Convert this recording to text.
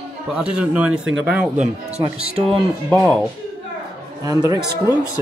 But I didn't know anything about them. It's like a stone ball, and they're exclusive.